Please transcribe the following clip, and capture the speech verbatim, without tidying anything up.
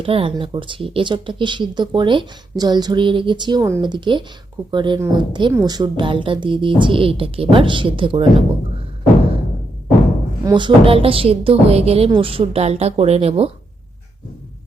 রান্না করছি। এঁচোড়টাকে সিদ্ধ করে জল ঝরিয়ে রেখেছি। অন্যদিকে কুকারের মধ্যে মুসুর ডালটা দিয়ে দিয়েছি, এইটাকে এবার সিদ্ধ করে নেব। মসুর ডালটা সিদ্ধ হয়ে গেলে মসুর ডালটা করে নেব।